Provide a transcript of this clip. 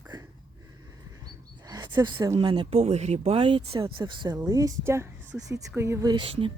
Це все у мене повигрібається, оце все листя сусідської вишні.